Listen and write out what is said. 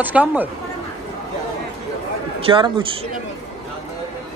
Chiqqanmi? 2,5 3.